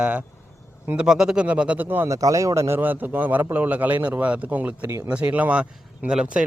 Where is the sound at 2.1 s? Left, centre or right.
Right.